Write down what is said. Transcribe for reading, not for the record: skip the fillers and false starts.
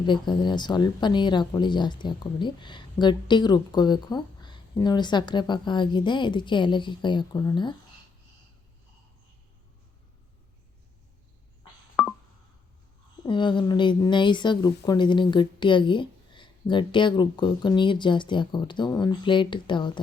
ಬೇಕಾದರೆ ಸ್ವಲ್ಪ ನೀರು ಹಾಕ್ಕೊಳ್ಳಿ, ಜಾಸ್ತಿ ಹಾಕ್ಕೊಬೇಡಿ. ಗಟ್ಟಿಗೆ ರುಬ್ಕೋಬೇಕು. ನೋಡಿ, ಸಕ್ಕರೆ ಪಾಕ ಆಗಿದೆ. ಇದಕ್ಕೆ ಏಲಕ್ಕಿ ಕಾಯಿ ಹಾಕ್ಕೊಳ್ಳೋಣ. ಇವಾಗ ನೋಡಿ, ನೈಸಾಗಿ ರುಬ್ಕೊಂಡಿದ್ದೀನಿ. ಗಟ್ಟಿಯಾಗಿ ರುಬ್ಕೋಬೇಕು, ನೀರು ಜಾಸ್ತಿ ಹಾಕೋಬಾರ್ದು. ಒಂದು ಪ್ಲೇಟಿಗೆ ತಗೋತಾ.